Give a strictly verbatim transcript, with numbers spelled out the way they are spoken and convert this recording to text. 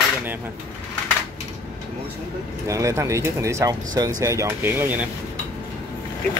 Cho anh em ha. Nhận lên thắng đĩa trước thắng đĩa sau, sơn xe dọn kiển luôn nha anh em.